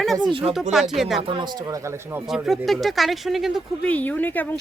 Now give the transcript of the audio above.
এবং দ্রুত পাঠিয়ে দেন। মাথা নষ্ট করা কালেকশন অফার। প্রত্যেকটা কালেকশনই কিন্তু খুবই ইউনিক এবং